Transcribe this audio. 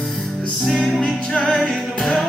แต่เสียงในใจกลับ